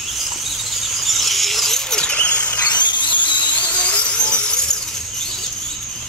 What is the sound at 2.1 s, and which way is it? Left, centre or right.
Squeal, left.